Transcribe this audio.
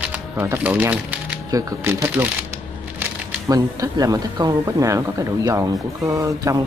Rồi tốc độ nhanh, chơi cực kỳ thích luôn. Mình thích là mình thích con Rubik nào nó có cái độ giòn của trong.